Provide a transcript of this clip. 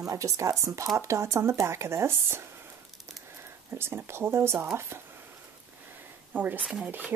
I've just got some pop dots on the back of this. We're just going to pull those off, and we're just going to adhere